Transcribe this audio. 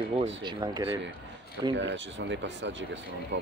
Voi, sì, ci mancherebbe. Sì, perché ci sono dei passaggi che sono un po'